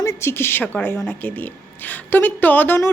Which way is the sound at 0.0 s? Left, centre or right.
Left.